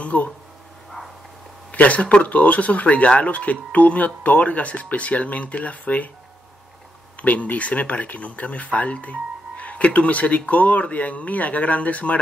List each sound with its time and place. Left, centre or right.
0.0 s a sound: left
1.7 s speech: left
7.2 s speech: left